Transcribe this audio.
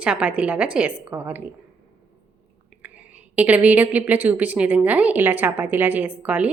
చపాతీలాగా చేసుకోవాలి. ఇక్కడ వీడియో క్లిప్లో చూపించిన విధంగా ఇలా చపాతీలా చేసుకోవాలి.